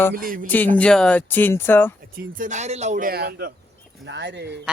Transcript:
चिंच. चिंच. चिंच नाही रे लावड्या, नाही रे.